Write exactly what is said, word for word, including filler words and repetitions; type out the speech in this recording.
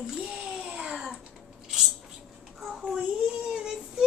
Yeah. Oh, yeah, let's see.